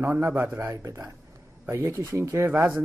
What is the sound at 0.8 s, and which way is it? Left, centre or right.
Speech, right.